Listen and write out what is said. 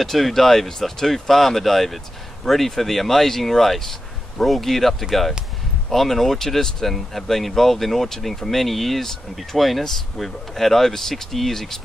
The two Davids, the two farmer Davids, ready for the amazing race. We're all geared up to go. I'm an orchardist and have been involved in orcharding for many years, and between us we've had over 60 years experience.